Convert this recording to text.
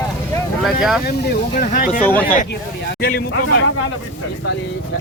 કેટલા થયા? 259.